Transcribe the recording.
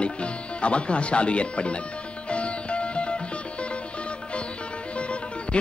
అవకాశాలు ఏర్పడినవి.